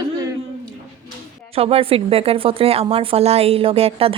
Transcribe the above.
সবার ফিডব্যাকের পরে আমার ফালা এই লগে একটা।